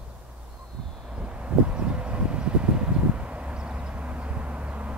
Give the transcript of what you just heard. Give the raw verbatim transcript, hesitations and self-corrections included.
(no speech)